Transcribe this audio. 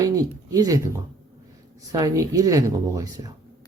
1이 되는 거. 사인이 1이 되는 거 뭐가 있어요?